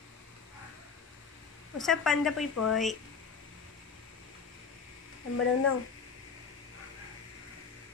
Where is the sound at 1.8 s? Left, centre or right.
Centre.